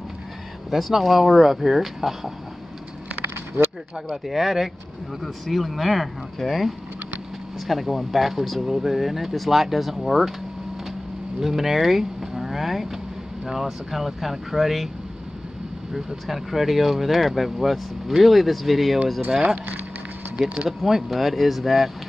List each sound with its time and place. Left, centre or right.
0.7 s speech: centre
4.1 s speech: centre
11.3 s speech: centre
15.9 s speech: centre
19.4 s speech: right
20.4 s speech: centre